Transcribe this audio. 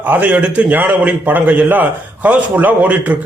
அதை அடுத்து ஞான ஒளி படங்கள் எல்லாம் ஹவுஸ்ஃபுல்லா ஓடிட்டு இருக்கு.